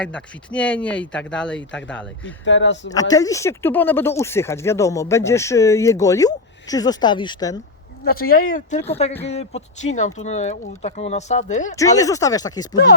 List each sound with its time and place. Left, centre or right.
0.0 s speech: centre
2.2 s speech: left
2.9 s speech: centre
8.0 s speech: left
11.8 s speech: centre